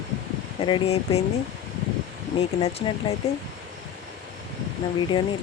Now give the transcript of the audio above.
Ready అయిపోయింది. మీకు నచ్చినట్లయితే నా వీడియోని.